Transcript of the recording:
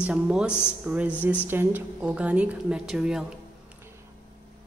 The most resistant organic material.